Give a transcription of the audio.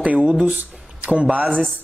Conteúdos com bases.